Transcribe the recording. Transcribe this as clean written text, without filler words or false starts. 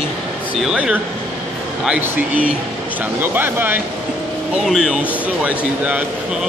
See you later. ICE, it's time to go bye-bye. Only on SoIC.com.